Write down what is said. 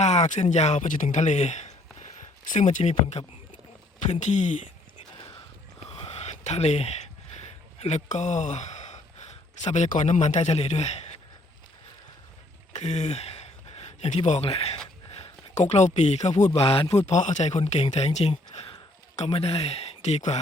ากเส้นยาวไปจนถึงทะเล ซึ่งมันจะมีผลกับ พื้นที่ ทะเล แล้วก็ ทรัพยากรน้ำมันใต้ทะเลด้วย คือ อย่างที่บอกแหละ ก๊กเล่าปี่ก็พูดหวานพูดเพราะเอาใจคนเก่งแต่จริงๆ ก็ไม่ได้ดีกว่า